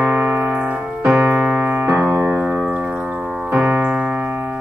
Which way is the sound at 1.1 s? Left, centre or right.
Right.